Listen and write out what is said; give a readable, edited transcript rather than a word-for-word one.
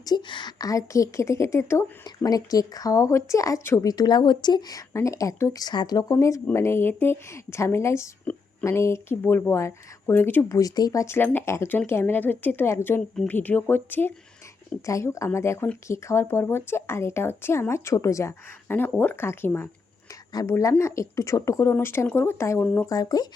আর cake খেতে খেতে তো মানে কেক খাওয়া হচ্ছে আর ছবি তোলাও হচ্ছে। মানে এত সাত রকমের মানে এতে ঝামেলায় মানে কি বলবো আর, কোনো কিছু বুঝতেই পারছিলাম না। একজন ক্যামেরা ধরছে তো একজন ভিডিও করছে। যাই হোক, আমাদের এখন কেক খাওয়ার পর্ব হচ্ছে। আর এটা হচ্ছে আমার ছোটো জা, মানে ওর কাকিমা। আর বললাম না একটু ছোট্ট করে অনুষ্ঠান করব, তাই অন্য কাউকে।